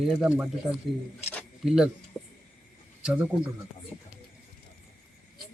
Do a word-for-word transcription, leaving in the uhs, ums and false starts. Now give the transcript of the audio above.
పేద మధ్యతరగతి పిల్లలు చదువుకుంటున్నారు.